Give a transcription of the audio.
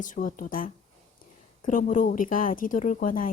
주었도다. 그러므로 우리가 디도를 권하여.